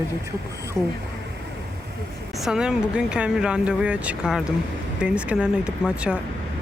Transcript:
Çok soğuk. Sanırım bugün kendimi randevuya çıkardım. Deniz kenarına gidip matcha.